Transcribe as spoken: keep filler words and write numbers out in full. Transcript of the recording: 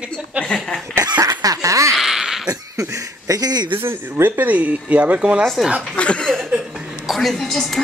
Hey, hey, this is rip it y, y a ver cómo la hacen.